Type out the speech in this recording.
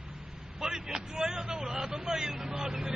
Bir ýurtuna ýa-da bir adam bar ýerinde adam.